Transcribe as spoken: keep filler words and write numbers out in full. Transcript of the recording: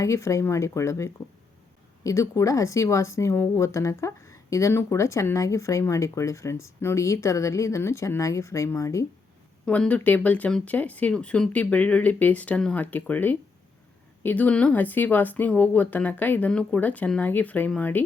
Fry ಮಾಡಿಕೊಳ್ಳಬೇಕು. ಇದು ಕೂಡ ಹಸಿ ವಾಸನೆ ಹೋಗುವ ತನಕ ಇದನ್ನು ಕೂಡ ಚೆನ್ನಾಗಿ ಫ್ರೈ ಮಾಡಿಕೊಳ್ಳಿ ಫ್ರೆಂಡ್ಸ್. ನೋಡಿ, ಈ ಥರದಲ್ಲಿ ಇದನ್ನು ಚೆನ್ನಾಗಿ ಫ್ರೈ ಮಾಡಿ. ಒಂದು ಟೇಬಲ್ ಚಮಚ ಶುಂಠಿ ಬೆಳ್ಳುಳ್ಳಿ ಪೇಸ್ಟನ್ನು ಹಾಕಿಕೊಳ್ಳಿ. ಇದನ್ನು ಹಸಿ ವಾಸನೆ ಹೋಗುವ ತನಕ ಇದನ್ನು ಕೂಡ ಚೆನ್ನಾಗಿ ಫ್ರೈ ಮಾಡಿ.